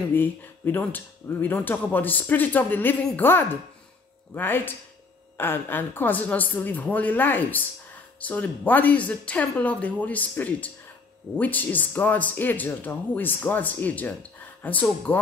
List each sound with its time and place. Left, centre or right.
0.1 s a woman's voice: left